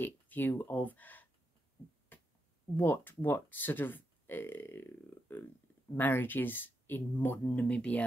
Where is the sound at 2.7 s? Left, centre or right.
Left.